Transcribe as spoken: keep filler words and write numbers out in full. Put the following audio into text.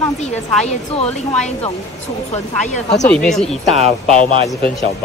放自己的茶叶，做另外一种储存茶叶的方法。它这里面是一大包吗？还是分小包？